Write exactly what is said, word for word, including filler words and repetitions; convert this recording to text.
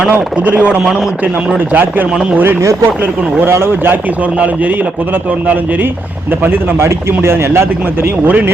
மனம், குதிரையோட மனமும் சரி, நம்மளோட ஜாக்கியோட மனமும் ஒரே நேர்கோட்டில் இருக்கணும். ஓரளவு ஜாக்கி சோர்ந்தாலும் சரி, இல்லை குதிரை சோர்ந்தாலும் சரி, இந்த பந்தயத்தை நம்ம அடிக்க முடியாதுன்னு எல்லாத்துக்குமே தெரியும். ஒரே.